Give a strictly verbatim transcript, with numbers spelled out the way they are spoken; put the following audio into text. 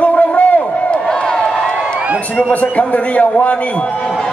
ꯅꯨꯡꯁꯤꯕ ꯃꯁꯛ ꯈꯪꯗ꯭ꯔꯗꯤ ꯌꯥꯝ ꯋꯥꯅꯤ꯫